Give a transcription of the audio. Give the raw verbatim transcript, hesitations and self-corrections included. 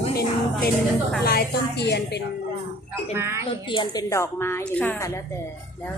เป็นเป็นลายต้นเทียนเป็น เป็นต้นเทียนเป็นดอกไม้อย่างนี้ค่ะแล้วแต่แล้ว